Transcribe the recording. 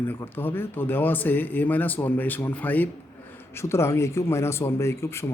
নির্ণয় করতে হবে। তো দেওয়া আছে a minus one by a সমান 5, সুতরাং a cube minus one by a cube সমান।